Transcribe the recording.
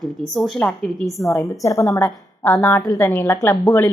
Social activities എന്ന് പറയുമ്പോൾ ചിലപ്പോൾ നമ്മുടെ നാട്ടിൽ തന്നെയുള്ള ക്ലബ്ബുകളിൽ.